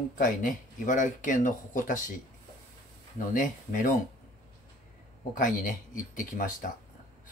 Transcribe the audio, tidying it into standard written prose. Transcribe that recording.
今回ね、茨城県の鉾田市のね、メロンを買いにね、行ってきました。